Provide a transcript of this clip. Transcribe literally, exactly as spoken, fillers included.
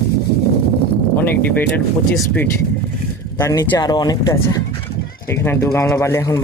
অনেক ডিপ, এটার পঁচিশ ফিট, তার নিচে আরও অনেকটা আছে। এখানে দু গামলা বালি এখন।